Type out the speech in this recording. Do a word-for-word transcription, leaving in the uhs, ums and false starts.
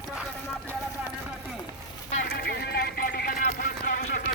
आपल्याला जाण्यासाठी मार्ग केलेला आहे, त्या ठिकाणी आपण जाऊ शकतो.